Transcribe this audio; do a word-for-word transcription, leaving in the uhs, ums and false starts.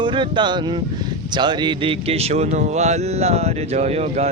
তান, চারিদিকে শোনো আল্লাহর জয়গান।